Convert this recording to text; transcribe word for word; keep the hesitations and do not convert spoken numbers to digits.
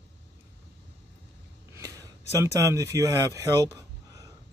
Sometimes if you have help,